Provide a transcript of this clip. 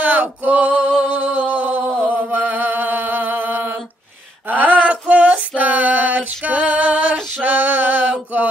А хусточка шовкова.